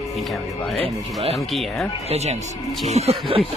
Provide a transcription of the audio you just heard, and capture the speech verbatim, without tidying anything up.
လင်းခံဖြစ်ပါတယ် ဖြစ်ပါတယ် M K N Legends G။